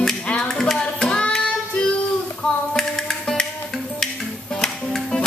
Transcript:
Round about a fine tooth comb.